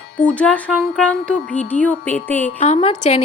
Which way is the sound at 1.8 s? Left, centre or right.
Centre.